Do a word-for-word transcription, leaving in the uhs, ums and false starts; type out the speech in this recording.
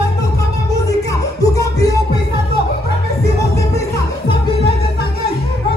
Vai tocar uma música do Gabriel Pensador, pra ver se você pensa, sabe ler dessa vez.